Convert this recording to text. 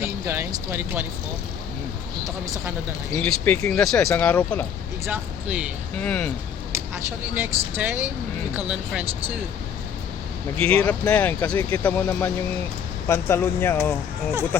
Guys, 2024. Dito kami sa Canada ngayon. English speaking na siya, isang araw pa lang. Exactly. Actually, next day, we can learn French too. Naghihirap na yan kasi kita mo naman yung pantalon niya, oh. Oh, butas.